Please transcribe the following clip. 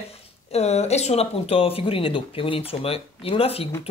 E sono appunto figurine doppie, quindi insomma in una figura.